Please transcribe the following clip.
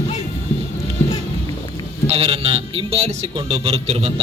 ಅವರನ್ನ ಹಿಂಬಾಲಿಸಿಕೊಂಡು ಬರುತ್ತಿರುವಂತಹ.